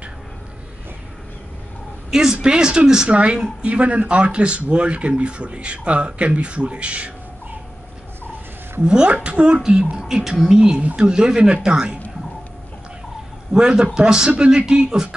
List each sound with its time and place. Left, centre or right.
2.0 s a man's voice: centre
8.8 s speech: centre
10.8 s speech: right
11.1 s speech: centre
13.5 s speech: centre